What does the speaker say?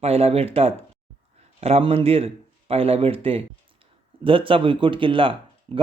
पाहायला भेटतात. राम मंदिर पाहायला भेटते. जतचा भुईकोट किल्ला.